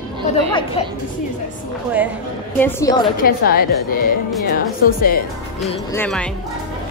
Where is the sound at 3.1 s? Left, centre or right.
Left.